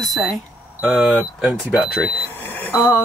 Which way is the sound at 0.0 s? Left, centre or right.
Centre.